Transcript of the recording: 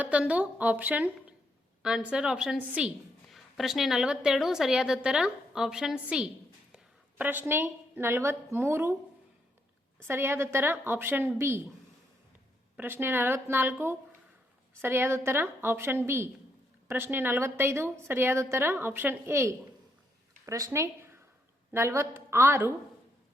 41 answer option C. ಪ್ರಶ್ನೆ 42 ಸರಿಯಾದ ಉತ್ತರ ಆಪ್ಷನ್ ಸಿ. ಪ್ರಶ್ನೆ 43 ಸರಿಯಾದ ಉತ್ತರ ಆಪ್ಷನ್ ಬಿ. ಪ್ರಶ್ನೆ 44 ಸರಿಯಾದ ಉತ್ತರ ಆಪ್ಷನ್ ಬಿ. ಪ್ರಶ್ನೆ 45 ಸರಿಯಾದ ಉತ್ತರ ಆಪ್ಷನ್ ಎ. ಪ್ರಶ್ನೆ 46.